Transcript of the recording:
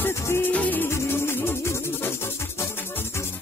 Să fii.